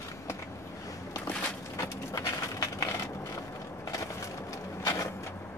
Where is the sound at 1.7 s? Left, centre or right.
Left.